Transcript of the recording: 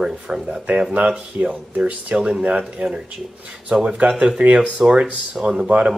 From that. They have not healed. They're still in that energy. So we've got the Three of Swords on the bottom.